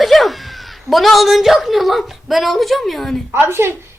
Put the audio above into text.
Alacağım. Bana alınacak ne lan? Ben alacağım yani. Abi şey.